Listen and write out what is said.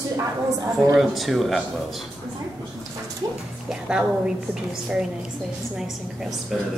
Atwells Avenue. 402 Atwells. Yeah, that will reproduce very nicely. It's nice and crisp. Better.